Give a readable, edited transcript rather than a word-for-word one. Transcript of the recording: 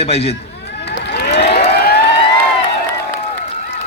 पाहिजेत.